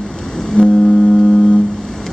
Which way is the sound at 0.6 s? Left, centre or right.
Left.